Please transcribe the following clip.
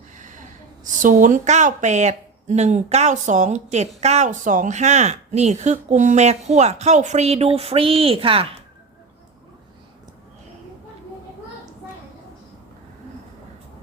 0981927925 นี่คือกลุ่มแม่ครัวเข้าฟรีดูฟรีค่ะ